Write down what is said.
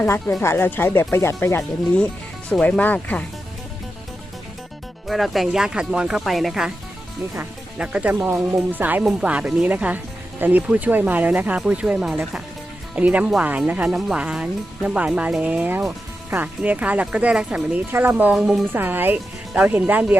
รักเลยค่ะ เราใช้แบบประหยัดประหยัดอย่างนี้สวยมากค่ะ เมื่อเราแต่งหญ้าขัดมอนเข้าไปนะคะ นี่ค่ะเราก็จะมองมุมซ้ายมุมขวาแบบนี้นะคะตอนนี้ผู้ช่วยมาแล้วนะคะ ผู้ช่วยมาแล้วค่ะ อันนี้น้ำหวานนะคะ น้ำหวานน้ำหวานมาแล้วค่ะเนี่ยค่ะเราก็ได้ลักษณะแบบนี้ ถ้าเรามองมุมซ้าย เราเห็นด้านเดียว